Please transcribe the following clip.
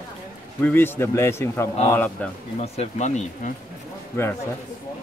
We wish the blessing from all of them. You must have money, huh? Where, sir?